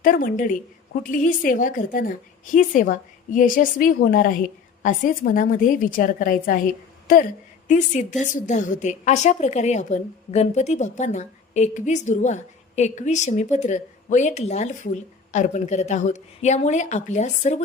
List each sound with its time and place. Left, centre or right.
0.0 s a woman's voice: left